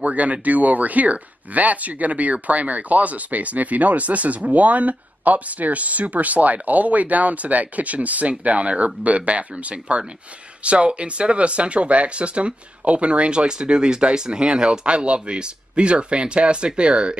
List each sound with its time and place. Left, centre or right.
0.0 s speech: right